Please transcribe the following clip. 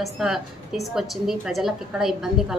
వ్యవస్థ తీసుకొచ్చింది. ప్రజలకు ఇక్కడ ఇబ్బంది.